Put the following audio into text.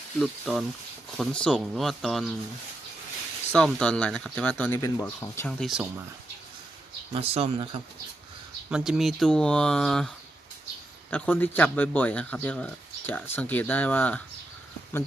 หลุดตอนขนส่งหรือว่าตอน ซ่อมตอนอะไรนะครับ แต่ว่าตอนนี้เป็นบอร์ดของช่างที่ส่งมา ซ่อมนะครับ มันจะมีตัว ถ้าคนที่จับบ่อยๆนะครับจะสังเกตได้ว่า มัน